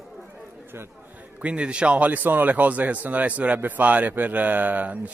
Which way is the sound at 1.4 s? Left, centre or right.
Centre.